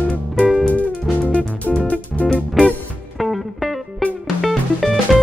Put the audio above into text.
(no speech)